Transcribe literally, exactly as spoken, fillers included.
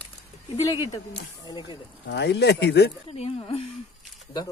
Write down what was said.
ഇതിലേക്ക് ഇട്ടോ പിന്നെ. ആയില്ലേ ഇത്?